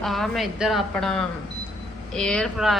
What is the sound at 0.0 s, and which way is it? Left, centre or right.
A woman's voice, centre.